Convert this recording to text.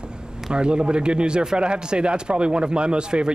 All right, a little bit of good news there, Fred. I have to say that's probably one of my most favorite.